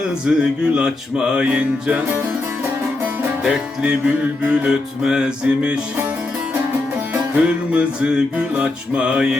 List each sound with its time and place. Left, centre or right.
0.3 s music: centre
3.4 s music: centre
7.1 s music: centre